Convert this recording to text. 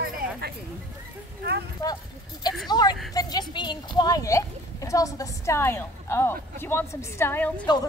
Well, it's more than just being quiet. It's also the style. Oh. Do you want some style? Go the